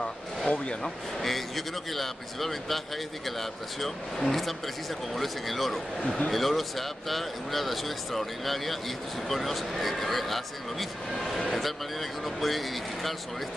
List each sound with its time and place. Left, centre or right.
0.5 s speech: left
0.8 s speech: centre
5.9 s speech: left
6.3 s speech: centre